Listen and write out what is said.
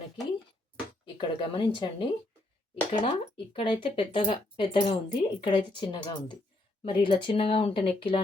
మనకి ఇక్కడ గమనించండి, ఇక్కడైతే పెద్దగా పెద్దగా ఉంది, ఇక్కడైతే చిన్నగా ఉంది. మరి ఇలా చిన్నగా ఉంటే నెక్ ఇలా.